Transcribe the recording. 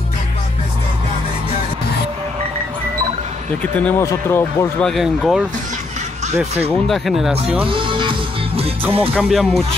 Y aquí tenemos otro Volkswagen Golf de segunda generación. Y cómo cambia muchísimo.